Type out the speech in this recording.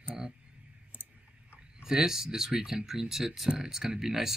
this way you can print it. It's going to be nice.